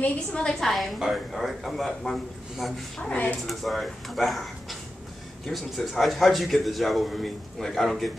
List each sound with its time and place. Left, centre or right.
0.0 s a woman's voice: centre
0.7 s speech: centre
3.0 s speech: centre
3.4 s speech: centre